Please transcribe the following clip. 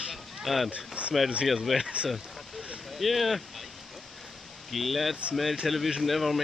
And smell is here as well. So yeah, glad smell television never.